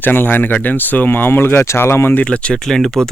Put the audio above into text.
Channel ఆయన garden. So మామూలుగా చాలామంది ఇట్లా చెట్లు ఎండిపోతూ.